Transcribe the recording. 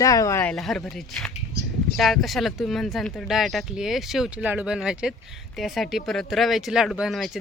डाळ वाळायला हरभऱ्याची डाळ कशाला तुम्ही म्हणसाल तर डाळ टाकली आहे. शेवचे लाडू बनवायचे त्यासाठी, परत रव्याचे लाडू बनवायचे.